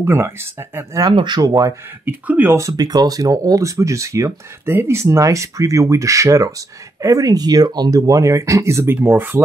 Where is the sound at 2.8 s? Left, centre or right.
Right.